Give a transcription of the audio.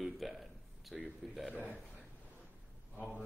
That. So you put that on. Exactly. All